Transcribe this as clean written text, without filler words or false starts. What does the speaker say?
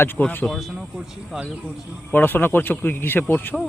কাজ করছো? পড়াশোনাও করছি, কাজও করছি। পড়াশোনা করছো, কিসে পড়ছো?